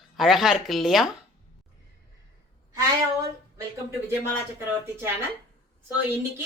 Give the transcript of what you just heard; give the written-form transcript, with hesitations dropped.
அழகாக இருக்கு இல்லையா? Hi all, welcome to Vijayamala Chakravarthy channel. So இன்னைக்கு